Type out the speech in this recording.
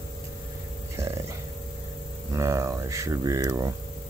Okay, now I should be able.